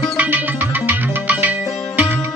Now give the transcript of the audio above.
(no speech)